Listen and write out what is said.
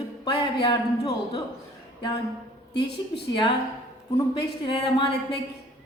Bayağı bir yardımcı oldu. Yani değişik bir şey ya. Bunu 5 liraya da mal etmek.